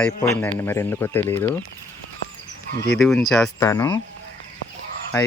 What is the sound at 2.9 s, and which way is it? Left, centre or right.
Speech, centre.